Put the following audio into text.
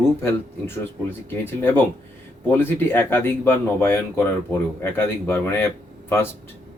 Group health insurance policy কিনেছিলেন এবং পলিসিটি একাধিকবার নবায়ন করার পরেও, একাধিকবার মানে ফার্স্ট